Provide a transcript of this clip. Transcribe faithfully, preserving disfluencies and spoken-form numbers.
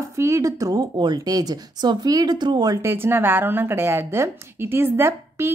Feed through voltage. So feed through வோல்டேஜ்னா வேற ஒன்றும் கிடையாது, it is the.